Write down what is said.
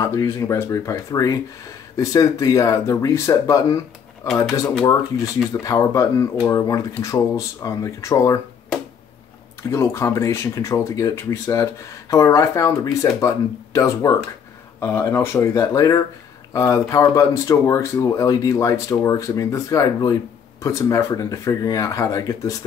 They're using a Raspberry Pi 3. They say that the reset button doesn't work. You just use the power button or one of the controls on the controller. You get a little combination control to get it to reset. However, I found the reset button does work, and I'll show you that later. The power button still works. The little LED light still works. I mean, this guy really put some effort into figuring out how to get this